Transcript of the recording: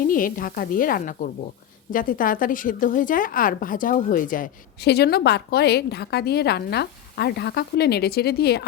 নিয়ে ঢাকা দিয়ে রান্না করব, যাতে তাড়াতাড়ি সেদ্ধ হয়ে যায় আর ভাজাও হয়ে যায়। সেজন্য বার কয়েক ঢাকা দিয়ে রান্না আর ঢাকা খুলে নেড়েচেড়ে দিয়ে।